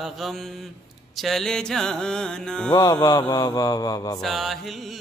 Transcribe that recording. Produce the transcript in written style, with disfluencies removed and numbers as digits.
गम चले जाना। वाह वाह वाह वाह वाह वाह। साहिल।